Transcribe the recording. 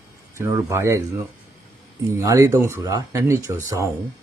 ကျွန်တော်တို့ဘာရိုက်လို့ဒီ943ဆိုတာနှစ်နှစ်ကျော်စောင်း။